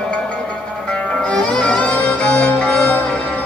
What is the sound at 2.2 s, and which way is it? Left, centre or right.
Music, centre.